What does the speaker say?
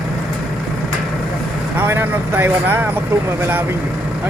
เอาไอ้นั่นมาใส่ก่อนนะ เอามาคลุมอะเวลาวิ่ง